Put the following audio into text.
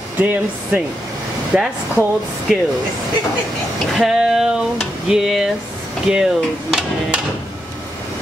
Damn sink. That's called skills. Hell yeah, skills, man.